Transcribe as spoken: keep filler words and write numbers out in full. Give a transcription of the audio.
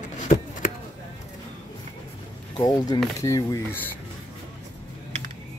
Golden kiwis.